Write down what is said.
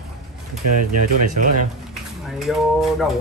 Ok, nhờ chỗ này sửa hả? Này vô đầu.